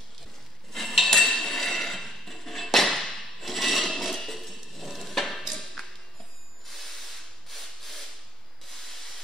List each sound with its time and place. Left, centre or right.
0.7 s dishes: centre
5.5 s a sound: centre
6.7 s rub: centre
8.6 s spray: centre